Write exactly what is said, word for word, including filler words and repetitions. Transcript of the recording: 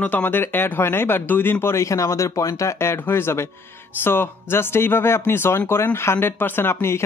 তো আমাদের অ্যাড হয় নাই, বাট দুই দিন পর এইখানে আমাদের পয়েন্টটা অ্যাড হয়ে যাবে। সো জাস্ট এইভাবে আপনি জয়েন করেন, হান্ড্রেড পার্সেন্ট আপনি।